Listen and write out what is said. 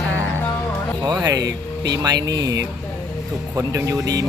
ขอให้ปีใหม่นี้ทุกคนจงอยู่ดี